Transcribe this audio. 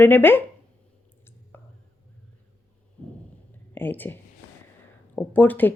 নেবে। এই যে ওপর থেকে।